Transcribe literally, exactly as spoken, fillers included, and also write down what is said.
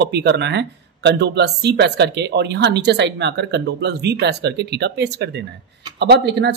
Copy करना है control plus सी press करके, और यहाँ नीचे साइड में आकर control plus we press करके थीटा पेस्ट कर देना है। अब आप लिखना।